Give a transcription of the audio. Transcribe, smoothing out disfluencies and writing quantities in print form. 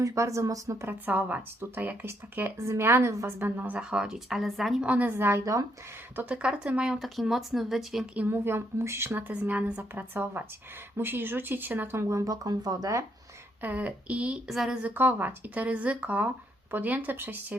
Bardzo mocno pracować. Tutaj jakieś takie zmiany w Was będą zachodzić, ale zanim one zajdą, to te karty mają taki mocny wydźwięk i mówią, musisz na te zmiany zapracować. Musisz rzucić się na tą głęboką wodę i zaryzykować. I to ryzyko podjęte przez Ciebie